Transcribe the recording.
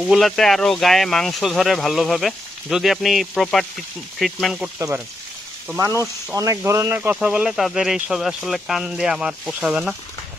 ওগুলাতে আরও গায়ে মাংস ধরে ভালোভাবে, যদি আপনি প্রপার ট্রিটমেন্ট করতে পারেন। তো মানুষ অনেক ধরনের কথা বলে, তাদের এইসব আসলে কান দিয়ে আমার পোষাবে না।